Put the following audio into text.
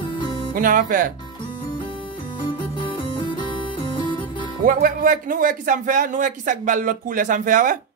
Kounya m ap fè. Wè, wè, wè, nou wè kisa m fè a? Nou wè kisa k ba l lòt koulè sa m fè a, wè?